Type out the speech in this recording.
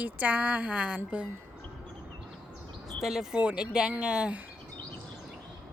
จ้าหานเบิ่ง Telefoon, ik denk.